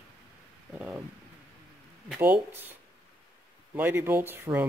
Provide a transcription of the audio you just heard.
Bolts, Mighty Bolts from